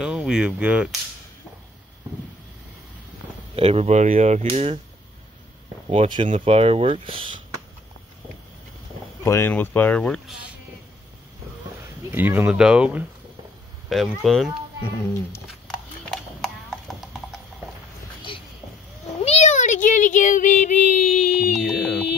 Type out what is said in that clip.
We have got everybody out here watching the fireworks, playing with fireworks, even the dog having fun. We are gonna go, baby. Yeah.